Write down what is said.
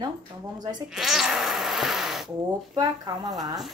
Não? Então vamos usar esse aqui. Opa, calma lá.